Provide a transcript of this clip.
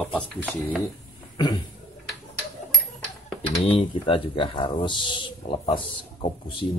Lepas busi ini kita juga harus melepas kop busi ini.